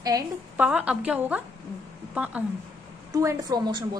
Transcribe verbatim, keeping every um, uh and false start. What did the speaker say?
And पा अब क्या होगा, पा to and fro motion.